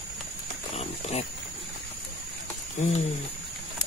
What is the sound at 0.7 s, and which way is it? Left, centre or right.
Pig, left.